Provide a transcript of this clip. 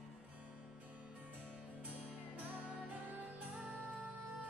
(no speech)